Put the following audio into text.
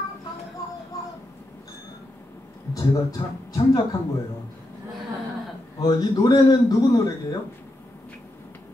제가 창작한 거예요. 이 노래는 누구 노래게요?